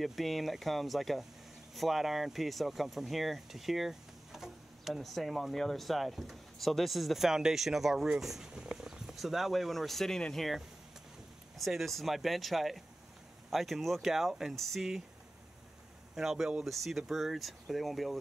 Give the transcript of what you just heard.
A beam that comes like a flat iron piece that'll come from here to here, and the same on the other side. So this is the foundation of our roof. So that way when we're sitting in here, say this is my bench height, I can look out and see, and I'll be able to see the birds, but they won't be able to